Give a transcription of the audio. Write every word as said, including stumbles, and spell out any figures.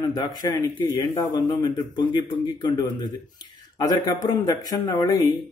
தாக்ஷாயணிக்கு ஏண்டா வந்தோம் என்று பொங்கி பொங்கிக் கொண்டு வந்தது. அதற்கப்புறம் தக்ஷன் அவளை